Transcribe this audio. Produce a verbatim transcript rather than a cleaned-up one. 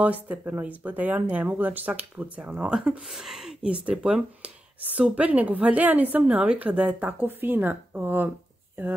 Postepeno izgleda, ja ne mogu, znači svaki put se ono istripujem. Super, nego valjda ja nisam navikla da je tako fina uh,